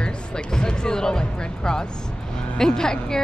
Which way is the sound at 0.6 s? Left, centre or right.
Centre.